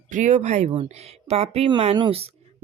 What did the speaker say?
প্রিয় ভাই বোন, পাপী মানুষ।